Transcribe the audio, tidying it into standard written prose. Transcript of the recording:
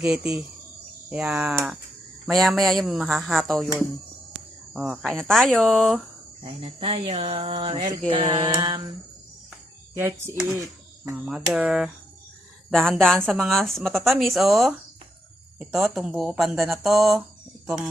Spaghetti. Kaya maya-maya yung mahahataw yun. O, kain na tayo. Kain na tayo. Oh, sige. Welcome. Let's eat. Oh, mother. Dahan-dahan sa mga matatamis, oh. Ito, tumbuko panda na to. Itong